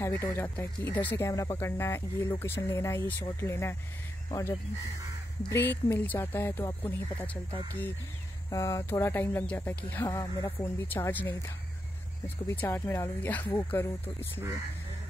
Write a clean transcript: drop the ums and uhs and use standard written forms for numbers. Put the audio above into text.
Habit हो जाता है कि इधर से कैमरा पकड़ना है, ये लोकेशन लेना है, ये शॉट लेना है। और जब ब्रेक मिल जाता है तो आपको नहीं पता चलता कि थोड़ा टाइम लग जाता है कि हाँ मेरा फ़ोन भी चार्ज नहीं था, उसको भी चार्ज में डालूँ या वो करूँ, तो इसलिए।